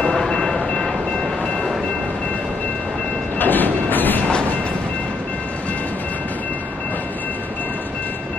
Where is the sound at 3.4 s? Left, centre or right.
Left.